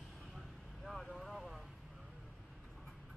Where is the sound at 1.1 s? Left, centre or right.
Centre.